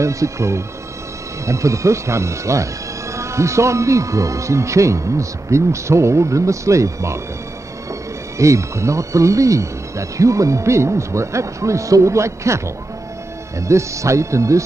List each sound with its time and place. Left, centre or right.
0.0 s speech: right
8.4 s speech: right